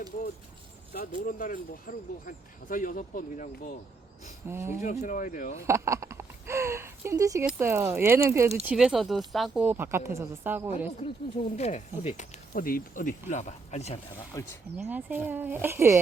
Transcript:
뭐 나 노는 날에는 뭐 하루 뭐 한 다섯 여섯 번 그냥 뭐 정신없이 나와야 돼요. 힘드시겠어요. 얘는 그래도 집에서도 싸고 바깥에서도 싸고 이래서. 그래도 좋은데 어디 어디 어디 일로 와봐. 아저씨한테 와봐. 옳지. 안녕하세요.